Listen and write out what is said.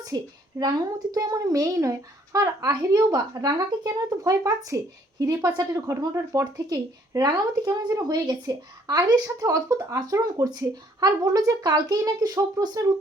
আছে? রাঙামতি তো এমন মেয়েই নয়। আর আহেরিও বা রাঙাকে কেন এত ভয় পাচ্ছে? হিরে পাচারের ঘটনাটার পর থেকেই রাঙামতি কেমন যেন হয়ে গেছে। আহেরির সাথে অদ্ভুত আচরণ করছে, আর বললো যে কালকেই নাকি সব প্রশ্নের।